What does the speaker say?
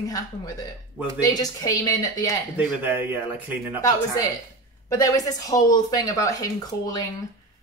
Happen with it. Well, they just came in at the end. They were there, yeah, like cleaning up. That was it. But there was this whole thing about him calling.